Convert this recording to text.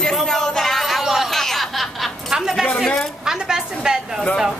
Just know that I want half. I'm the best in bed though. No. So.